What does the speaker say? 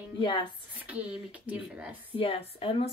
Yes. Scheme you could do for this. Yes, endless.